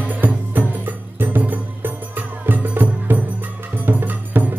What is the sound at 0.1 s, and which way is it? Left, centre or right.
Music, right.